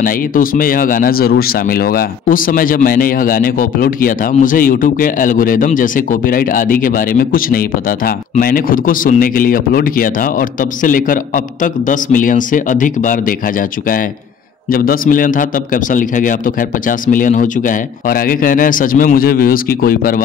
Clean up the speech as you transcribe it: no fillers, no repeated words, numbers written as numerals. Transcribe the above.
बनाई तो उसमें यह गाना जरूर शामिल होगा। उस समय जब मैंने यह गाने को अपलोड किया था, मुझे यूट्यूब के एल्गोरिदम जैसे कॉपीराइट आदि के बारे में कुछ नहीं पता था। मैंने खुद को सुनने के लिए अपलोड किया था और तब से लेकर अब तक 10 मिलियन से अधिक बार देखा जा चुका है। जब 10 मिलियन था तब कैप्शन लिखा गया, अब तो खैर 50 मिलियन हो चुका है। और आगे कहना है, सच में मुझे व्यूज़ की कोई परवाह।